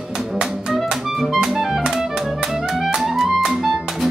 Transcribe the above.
(no speech)